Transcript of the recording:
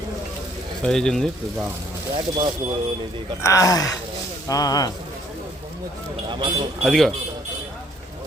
Size ఉంది బాగుంది. అదిగో.